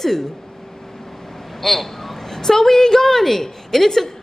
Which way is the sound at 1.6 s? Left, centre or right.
Centre.